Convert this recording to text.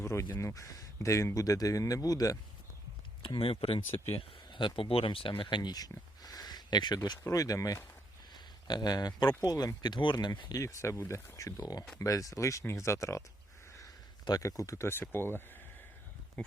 Вроді, ну, де він буде, де він не буде. Ми, в принципі, поборемося механічно. Якщо дощ пройде, ми прополем, підгорнем, і все буде чудово, без лишніх затрат. Так як тут ось поле.